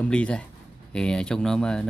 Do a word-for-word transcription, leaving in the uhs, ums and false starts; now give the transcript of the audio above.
Âm ly ra thì trông nó.